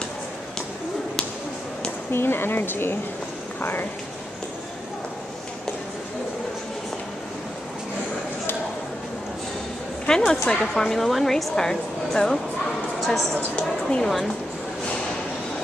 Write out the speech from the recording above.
Clean energy car. Kind of looks like a Formula One race car, though. Just a clean one.